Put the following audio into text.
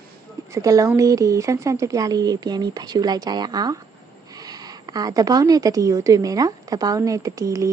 စကားလုံးလေးတွေဆန်းဆန်းပြားပြားလေးတွေပြန်ပြီးဖတ်ရှုလိုက်ကြရအောင်။အာတပေါင်းနဲ့တတိကိုတွေ့မယ်နော်တပေါင်းနဲ့တတိလေး။